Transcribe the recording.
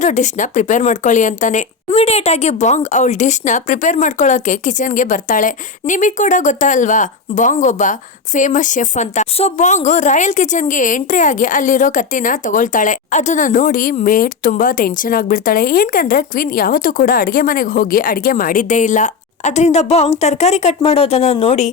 Dish ನ prepare ಮಾಡ್ಕೊಳ್ಳಿ ಅಂತಾನೆ. ಇಮಿಡಿಯೇಟ್ ಆಗಿ ಬಾಂಗ್ ಅವಳ ಡಿಶ್ ನ ಪ್ರಿಪೇರ್ ಮಾಡ್ಕೊಳ್ಳೋಕೆ ಕಿಚನ್ಗೆ ಬರ್ತಾಳೆ. ನಿಮಗ್ ಕೂಡ ಗೊತ್ತಲ್ವಾ ಬಾಂಗ್ ಒಬ್ಬ ಫೇಮಸ್ ಶೆಫ್ ಅಂತ. ಸೊ ಬಾಂಗ್ ರಾಯಲ್ ಕಿಚನ್ಗೆ ಎಂಟ್ರಿ ಆಗಿ ಅಲ್ಲಿರೋ ಕತ್ತಿನ ತಗೊಳ್ತಾಳೆ. ಅದನ್ನ ನೋಡಿ ಮೇಡ್ ತುಂಬಾ ಟೆನ್ಷನ್ ಆಗ್ಬಿಡ್ತಾಳೆ. ಏನ್ಕಂದ್ರೆ ಕ್ವೀನ್ ಯಾವತ್ತೂ ಕೂಡ ಅಡ್ಗೆ ಮನೆಗೆ ಹೋಗಿ ಅಡ್ಗೆ ಮಾಡಿದ್ದೇ ಇಲ್ಲ. ಅದರಿಂದ ಬಾಂಗ್ ತರಕಾರಿ ಕಟ್ ಮಾಡೋದನ್ನ ನೋಡಿ.